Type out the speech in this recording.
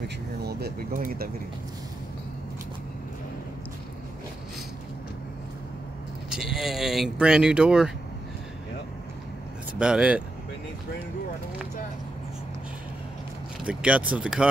Picture here in a little bit, but go ahead and get that video. Dang, brand new door. Yep. That's about it. Anybody needs a brand new door, I know where it's at. The guts of the car.